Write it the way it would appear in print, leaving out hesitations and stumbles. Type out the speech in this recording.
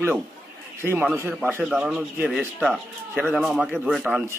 সেই মানুষের পাশে দাঁড়ানোর যে রেসটা, সেটা যেন আমাকে ধরে টানছে।